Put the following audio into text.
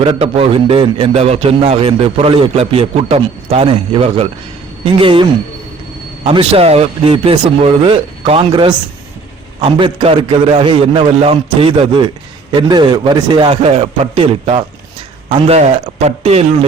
விரட்டப் போகின்றேன் என்று அவர் சொன்னார் என்று புரளியை கிளப்பிய கூட்டம் தானே இவர்கள். இங்கேயும் அமித்ஷா பேசும்பொழுது காங்கிரஸ் அம்பேத்கருக்கு எதிராக என்னவெல்லாம் செய்தது என்று வரிசையாக பட்டியலிட்டார். அந்த பட்டியலினுடைய